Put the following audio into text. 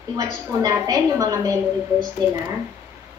I-watch po natin yung mga memory verse nila.